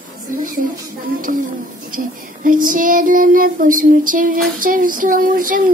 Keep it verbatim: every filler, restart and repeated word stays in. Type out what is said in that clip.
Ať si jedle neposmučím, že všem.